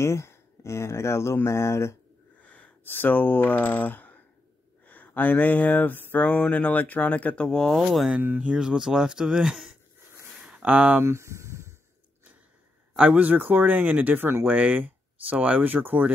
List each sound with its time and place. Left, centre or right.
0.0 s speech: left
2.4 s speech: centre
4.8 s a sound: left
7.7 s speech: centre
8.4 s speech: centre
10.5 s speech: right
11.0 s a sound: right
12.9 s speech: centre